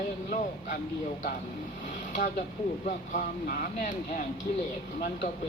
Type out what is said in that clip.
เป็นโลกอันเดียวกัน ถ้าจะพูดว่าความหนาแน่นแห่งกิเลสมันก็เป็น